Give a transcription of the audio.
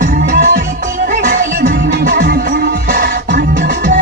തിങ്കളായി വന്ന രാധ.